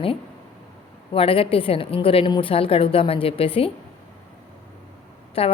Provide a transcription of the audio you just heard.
వడగట్టేసాను, ఇంకో 2-3 సార్లు కడుగుదామని చెప్పేసి. తర్వాత.